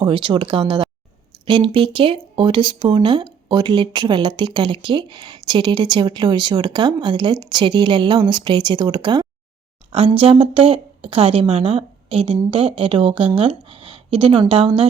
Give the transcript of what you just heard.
ഒഴിച്ചു കൊടുക്കാവുന്നതാണ്. NPK 1 spoon 1 litre വെള്ളത്തിൽ കലക്കി ചെടിയുടെ ചുവട്ടിൽ ഒഴിച്ചു കൊടുക്കാം. അതിൽ ചെടിയിലെല്ലാം ഒന്ന് സ്പ്രേ ചെയ്ത് കൊടുക്കാം. അഞ്ചാമത്തെ കാര്യമാണ് ഇതിന്റെ രോഗങ്ങൾ. ഇതിനുണ്ടാവുന്ന